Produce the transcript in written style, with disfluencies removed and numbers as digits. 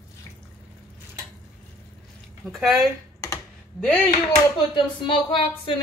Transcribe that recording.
Okay. Then you want to put them smoked hocks in.